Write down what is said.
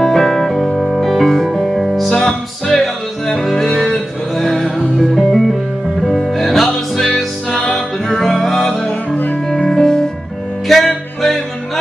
Some say others have it in for them, and others say something or other. Can't blame.